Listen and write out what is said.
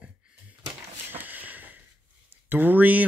3